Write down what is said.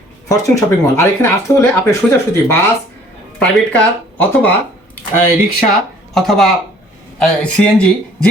Fortune shopping mall. আর এখানে আসতে হলে আপনি সোজাসুজি বাস, প্রাইভেট কার অথবা রিক্সা অথবা সিএনজি যে।